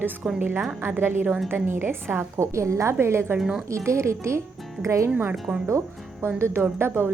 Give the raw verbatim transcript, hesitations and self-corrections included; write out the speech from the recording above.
ಸೇರಿಸ್ಕೊಂಡಿಲ್ಲ, ಅದರಲ್ಲಿರುವಂಥ ನೀರೇ ಸಾಕು. ಎಲ್ಲ ಬೇಳೆಗಳನ್ನು ಇದೇ ರೀತಿ ಗ್ರೈಂಡ್ ಮಾಡಿಕೊಂಡು ಒಂದು ದೊಡ್ಡ ಬೌಲ್.